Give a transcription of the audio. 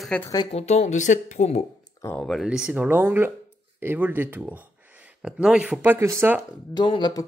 Très très content de cette promo. Alors, on va la laisser dans l'angle et vaut le détour. Maintenant, il ne faut pas que ça dans la.